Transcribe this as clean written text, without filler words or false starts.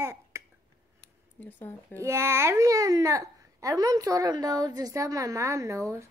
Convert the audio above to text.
Yes, I feel. Yeah, everyone sort of knows except my mom knows.